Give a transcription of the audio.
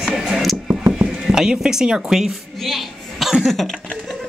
Are you fixing your queef? Yes.